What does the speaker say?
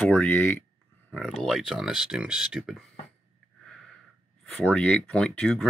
48. The lights on this thing is stupid. 48.2 grams.